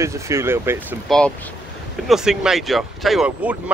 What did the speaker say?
A few little bits and bobs, but nothing major. Tell you what, would